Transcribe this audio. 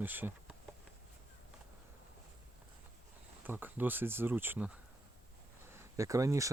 Ще. Так, досить зручно. Як раніше.